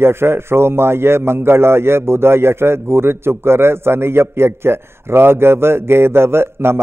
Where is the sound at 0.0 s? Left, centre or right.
Right.